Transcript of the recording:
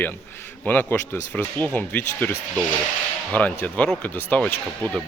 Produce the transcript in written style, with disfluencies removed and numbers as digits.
Вона коштує з фрезплугом 2400 доларів. Гарантія 2 роки, доставочка буде.